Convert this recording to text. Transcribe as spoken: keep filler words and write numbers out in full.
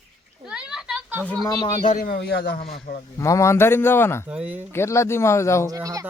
પછી મામા અંધારીમાં વ્યા જા હમણાં થોડાક દી. મામા અંધારીમાં જવાના? તો એ કેટલા દીમાં આવે જાવ? હવે.